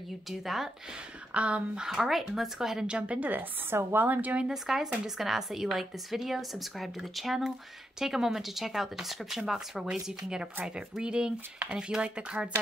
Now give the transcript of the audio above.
You do that. All right, and let's go ahead and jump into this. So while I'm doing this, guys, I'm just going to ask that you like this video, subscribe to the channel, take a moment to check out the description box for ways you can get a private reading. And if you like the cards